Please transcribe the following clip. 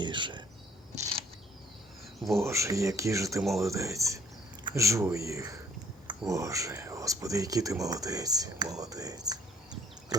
Боже, який же ти молодець. Жуй їх. Боже, Господи, який ти молодець, молодець.